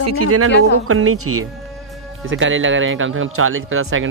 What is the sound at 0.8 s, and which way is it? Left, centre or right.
Speech, right.